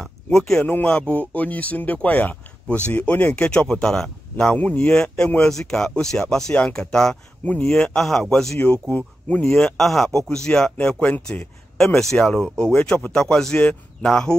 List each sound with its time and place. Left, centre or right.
0.0 s a sound: centre
0.8 s speech: centre
8.8 s speech: left
9.5 s speech: centre
11.0 s speech: left
11.8 s speech: centre